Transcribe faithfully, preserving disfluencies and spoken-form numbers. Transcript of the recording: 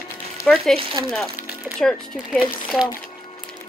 Birthday's coming up. At church, two kids, so.